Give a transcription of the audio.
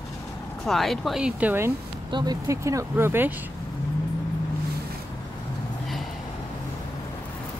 Clyde, what are you doing? Don't be picking up rubbish.